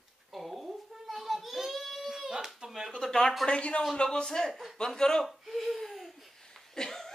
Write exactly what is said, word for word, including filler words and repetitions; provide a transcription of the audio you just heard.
ओ नहीं लगी। हाँ, तो मेरे को तो डांट पड़ेगी ना उन लोगों से। बंद करो।